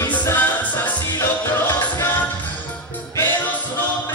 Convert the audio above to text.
Quizás así lo conozcan, pero su nombre.